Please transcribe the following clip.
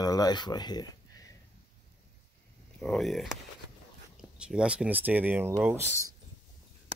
Life right here. Oh yeah. So that's gonna stay there and roast.